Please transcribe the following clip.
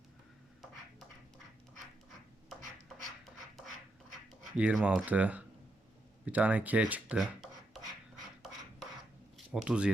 26. Bir tane K çıktı. 37.